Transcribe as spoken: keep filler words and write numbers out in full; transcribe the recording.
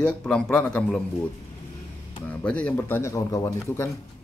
Dia pelan-pelan akan melembut. Nah, banyak yang bertanya kawan-kawan itu kan.